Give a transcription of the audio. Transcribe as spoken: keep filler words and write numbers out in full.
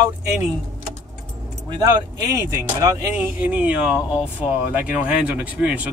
Any, without anything, without any, any uh, of uh, like, you know, hands-on experience. So.